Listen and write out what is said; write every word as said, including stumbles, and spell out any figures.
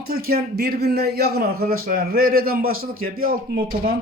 Mantıken birbirine yakın arkadaşlar. Yani R R'den başladık ya, bir alt notadan.